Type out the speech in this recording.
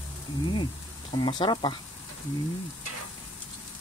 Mukhang masarap ah.